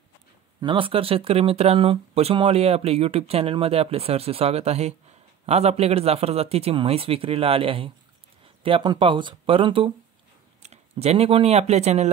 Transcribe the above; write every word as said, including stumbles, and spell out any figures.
नमस्कार शेतकरी मित्रांनो, पशुमॉल या आपल्या यूट्यूब चॅनलमध्ये आपले सहर्ष स्वागत आहे. आज आपल्याकडे जाफर जातीची म्हैस विक्रीला आले आहे, ते आपण पाहूच. परंतु ज्यांनी कोणी आपल्या चॅनलला